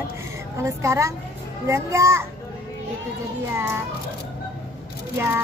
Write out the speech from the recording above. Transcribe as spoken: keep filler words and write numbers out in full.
Kalau sekarang udah enggak gitu, jadi ya ya.